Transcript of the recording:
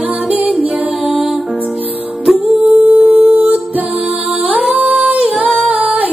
Менять, будто я.